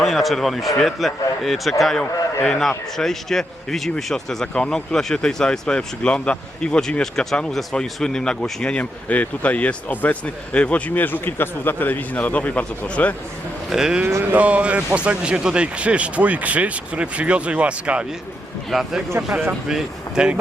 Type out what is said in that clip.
Na czerwonym świetle czekają na przejście. Widzimy siostrę zakonną, która się tej całej sprawie przygląda i Włodzimierz Kaczanów ze swoim słynnym nagłośnieniem tutaj jest obecny. Włodzimierzu, kilka słów dla Telewizji Narodowej, bardzo proszę. No, postawiliśmy tutaj krzyż, twój krzyż, który przywiozłeś łaskawie, dlatego żeby ten